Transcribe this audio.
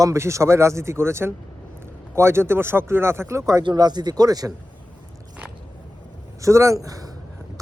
কম বেশি সবাই রাজনীতি করেছেন, কয়েকজন তেমন সক্রিয় না থাকলেও কয়েকজন রাজনীতি করেছেন। সুতরাং।